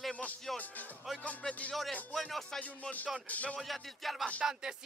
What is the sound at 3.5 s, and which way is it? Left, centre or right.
Speech, centre.